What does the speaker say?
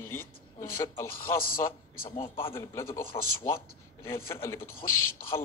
Elite، الفرقة الخاصة يسموها في بعض البلاد الأخرى SWAT، اللي هي الفرقة اللي بتخش تخلص.